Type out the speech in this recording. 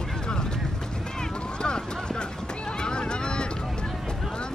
っちから。こっちから、こっちから。流れ流れ。